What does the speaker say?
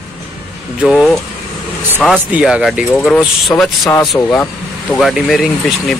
जो सांस दिया गाड़ी को, अगर वो स्वच्छ सांस होगा तो गाड़ी में रिंग पिस्टन।